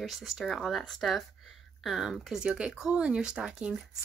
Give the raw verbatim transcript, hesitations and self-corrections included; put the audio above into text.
Your sister, all that stuff, um, because you'll get coal in your stocking.